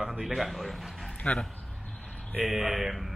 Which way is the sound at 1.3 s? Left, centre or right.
Left.